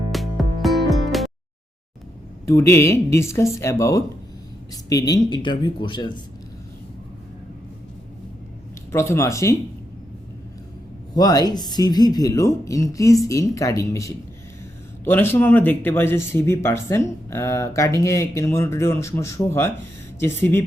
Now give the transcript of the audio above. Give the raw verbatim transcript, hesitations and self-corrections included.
Today discuss about spinning interview questions. প্রথম আসি, why C V value increase in carding machine? তো অনেক সময় আমরা দেখতে পাই যে সিভি পার্সেন্ট কার্ডিংয়ে কিন্তু মনিটরে অনেক সময় শো হয় যে সিভি।